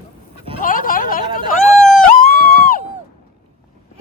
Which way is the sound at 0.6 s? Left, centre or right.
Left.